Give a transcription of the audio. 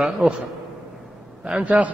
أخرى. فأنت.